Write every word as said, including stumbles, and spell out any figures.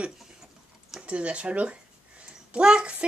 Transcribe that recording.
Black.